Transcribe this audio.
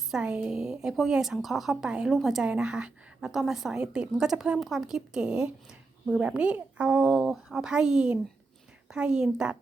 ใส่ไอ้พวกใยสังเคราะห์เข้าไปรูปหัวใจนะคะ แล้วก็มาสอยติดมันก็จะเพิ่มความกิ๊บเก๋ มือแบบนี้เอาผ้ายีนตัด